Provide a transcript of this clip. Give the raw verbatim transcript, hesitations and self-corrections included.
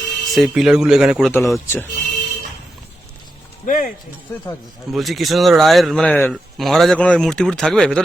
সেই পিলারগুলো এখানে করে তোলা হচ্ছে। বলছি কৃষ্ণচন্দ্র রায়ের মানে মহারাজার কোনো মূর্তি ফুর্তি থাকবে ভেতরে?